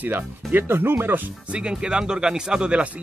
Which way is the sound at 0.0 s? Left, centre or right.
Right.